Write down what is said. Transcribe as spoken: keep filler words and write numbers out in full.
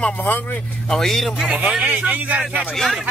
I'm hungry. I'm gonna eat them. I'm hungry. And, and you gotta catch them.